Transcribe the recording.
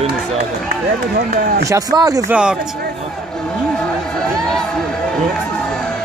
Schöne Sache. Ich hab's wahr gesagt.